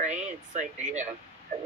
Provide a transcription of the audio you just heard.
Right? It's like Yeah.